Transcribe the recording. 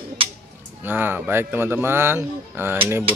Nah, baik teman-teman. Nah, ini.